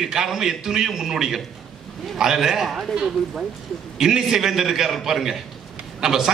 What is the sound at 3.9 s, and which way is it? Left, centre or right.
A man's voice, centre.